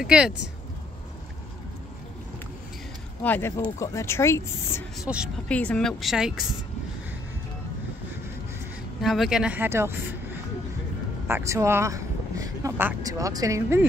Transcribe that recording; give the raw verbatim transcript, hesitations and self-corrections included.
Good. Right, they've all got their treats, slush puppies and milkshakes. Now we're going to head off back to our, not back to our, because we haven't even been